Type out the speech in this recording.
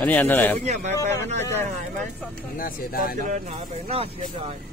อันนี้อันเท่าไหร่ครับ เงียบหายไปมันน่าใจหายไหม มันน่าเสียดายเนาะ ความเจริญหายไปน่าเสียดาย